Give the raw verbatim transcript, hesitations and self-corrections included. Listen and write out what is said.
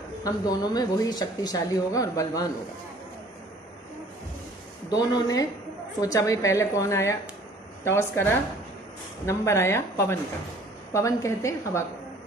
हम दोनों में वही शक्तिशाली होगा और बलवान होगा। दोनों ने सोचा भाई पहले कौन आया, टॉस करा, नंबर आया पवन का। पवन कहते हैं हवा को।